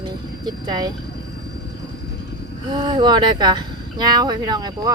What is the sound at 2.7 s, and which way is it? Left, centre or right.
Speech, centre.